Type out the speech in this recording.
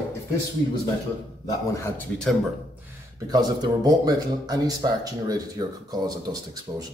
If this wheel was metal, that one had to be timber, because if they were both metal, any spark generated here could cause a dust explosion.